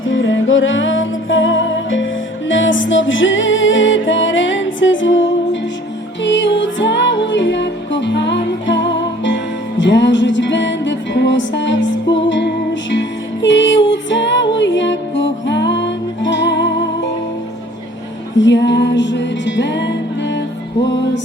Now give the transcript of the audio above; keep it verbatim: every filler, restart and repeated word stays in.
Którego ranka na snop żyta ręce złóż i ucałuj jak kochanka. Ja żyć będę w kłosach zbóż i ucałuj jak kochanka. Ja żyć będę w kłosach.